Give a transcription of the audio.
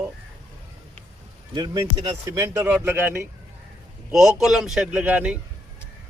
నిర్మించిన సిమెంట్ రోడ్లు కానీ, గోకులం షెడ్లు కానీ.